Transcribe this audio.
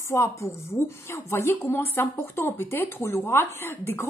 Fois pour vous. Voyez comment c'est important. Peut-être il y aura des grands